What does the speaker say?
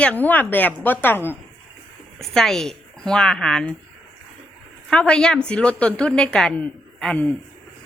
ลี้ยงงัวแบบบ่ต้อง ใส่หัวอาหาร เฮาพยายามสิลดต้นทุนในการอัน